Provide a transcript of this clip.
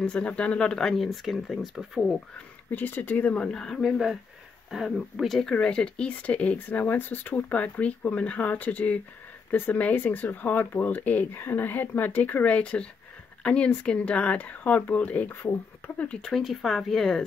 And I've done a lot of onionskin things before. We used to do them on, I remember we decorated Easter eggs, and I once was taught by a Greek woman how to do this amazing sort of hard-boiled egg. And I had my decorated onion skin dyed hard-boiled egg for probably 25 years.